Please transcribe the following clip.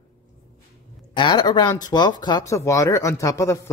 Add around 12 cups of water on top of the